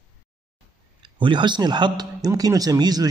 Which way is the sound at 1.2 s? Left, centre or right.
Right.